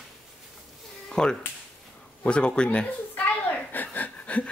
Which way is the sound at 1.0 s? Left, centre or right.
Centre.